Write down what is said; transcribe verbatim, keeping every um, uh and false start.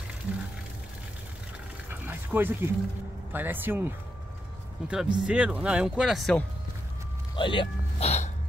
Mais coisa aqui. Parece um, um travesseiro. Não, é um coração. Olha.